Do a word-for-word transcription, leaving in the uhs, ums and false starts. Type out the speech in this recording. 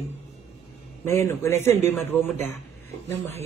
Mɛyɛ no na sɛ mbɛrima de wɔn da na ma.